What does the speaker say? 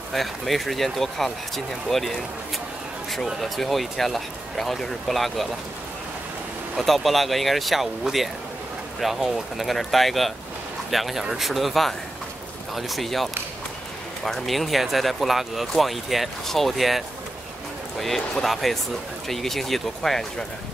哎呀，没时间多看了。今天柏林是我的最后一天了，然后就是布拉格了。我到布拉格应该是下午5点，然后我可能搁那儿待个2个小时，吃顿饭，然后就睡觉了。完事明天再在布拉格逛一天，后天回布达佩斯。这一个星期多快啊！你说说。